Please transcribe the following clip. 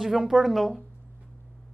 De ver um pornô.